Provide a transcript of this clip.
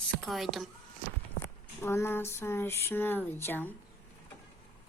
Koydum. Ondan sonra şunu alacağım.